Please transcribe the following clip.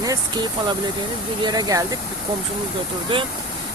Keyif alabileceğiniz bir yere geldik. Bir komşumuz götürdü.